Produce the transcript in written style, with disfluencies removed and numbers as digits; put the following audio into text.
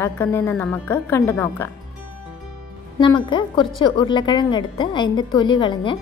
ഉണ്ടാക്കുന്നതെന്ന് നമുക്ക് കണ്ടു നോക്കാം. നമുക്ക് കുറച്ച് ഉരുളക്കിഴങ്ങെടുത്ത് അതിന്റെ തൊലി കളഞ്ഞ്.